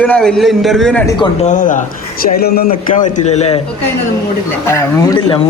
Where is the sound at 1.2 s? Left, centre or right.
Left.